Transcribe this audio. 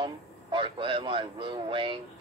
Article headline, Lil Wayne.